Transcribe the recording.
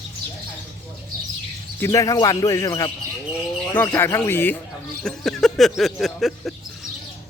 กินได้ทั้งวันด้วยใช่ไหมครับ นอกจากทั้งหวี เดี๋ยว